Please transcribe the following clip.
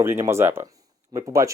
Правління Мазепи. Ми побачимо.